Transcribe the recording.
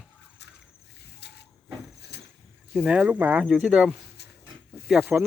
อยู่ไหนลูกหมาอยู่ที่เดิม เปียกฝน